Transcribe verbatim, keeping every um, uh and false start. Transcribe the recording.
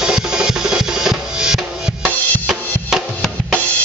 (no speech)